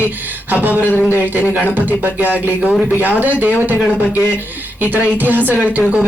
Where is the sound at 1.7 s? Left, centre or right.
Right.